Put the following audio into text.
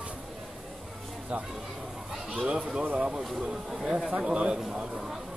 Så. Det er i hvert fald godt arbejde, det der. Ja, tak for det. Det er meget godt.